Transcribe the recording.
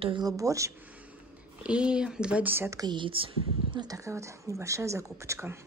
Готовила борщ и 2 десятка яиц. Вот такая вот небольшая закупочка.